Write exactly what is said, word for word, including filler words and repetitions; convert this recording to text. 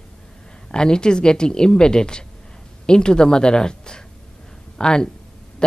And it is getting embedded into the Mother Earth. And